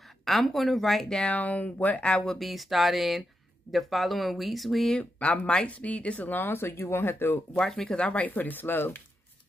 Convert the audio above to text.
I'm going to write down what I will be starting the following weeks with. I might speed this along so you won't have to watch me because I write pretty slow.